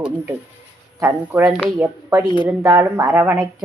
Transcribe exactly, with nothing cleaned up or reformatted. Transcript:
உண்டு. தன் குழந்தை எப்படி இருந்தாலும் அரவணைக்கும்.